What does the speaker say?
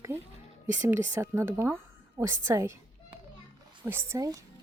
80 на 2. Ось цей. Ось цей.